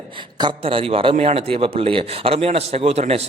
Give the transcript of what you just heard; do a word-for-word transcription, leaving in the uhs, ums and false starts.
கர்த்தர் அறிவார். அருமையான தேவ பிள்ளையே, அருமையான சகோதரனே.